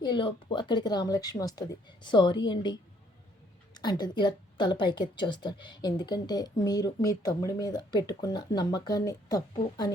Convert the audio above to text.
ఈలోపు అక్కడికి రామలక్ష్మి వస్తుంది. సారీ అండి అంటది. ఇలా తల పైకెత్తి చూస్తాడు. ఎందుకంటే మీరు మీ తమ్ముడి మీద పెట్టుకున్న నమ్మకాన్ని తప్పు అని.